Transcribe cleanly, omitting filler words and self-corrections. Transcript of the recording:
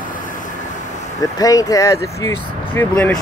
The paint has a few blemishes.